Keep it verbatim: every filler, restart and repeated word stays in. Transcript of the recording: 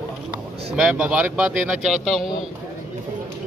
मैं मुबारकबाद देना चाहता हूँ।